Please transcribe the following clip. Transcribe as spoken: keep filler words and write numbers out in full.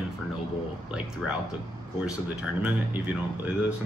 For Noble, like throughout the course of the tournament, if you don't play this.